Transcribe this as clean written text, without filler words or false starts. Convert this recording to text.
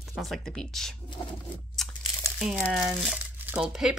It smells like the beach. And gold paper.